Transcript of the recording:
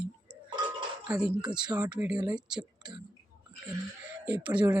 అది ఇంకో షార్ట్ వీడియోలో చెప్తాను, ఓకేనా? ఎప్పుడు చూడండి.